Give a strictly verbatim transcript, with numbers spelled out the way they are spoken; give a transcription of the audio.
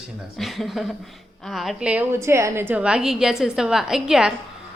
હા, એટલે એવું છે. અને જો વાગી ગયા છે સવા અગિયાર.